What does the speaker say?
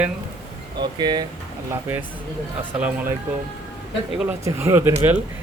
ওকে, আল্লাহ হাফেজ, আসসালামু আলাইকুম। এগুলো হচ্ছে বড়দের বেল।